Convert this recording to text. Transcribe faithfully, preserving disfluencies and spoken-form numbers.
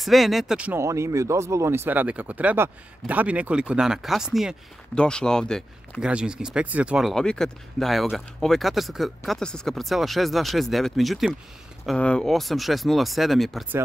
Sve je netačno, oni imaju dozvolu, oni sve rade kako treba, da bi nekoliko dana kasnije došla ovde građevinska inspekcija, zatvorila objekat, da evo ga, ovo je katastarska, katastarska parcela šest dva šest devet, međutim, osam šest nula sedam je parcela.